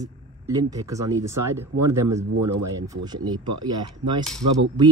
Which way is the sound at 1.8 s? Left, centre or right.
Right.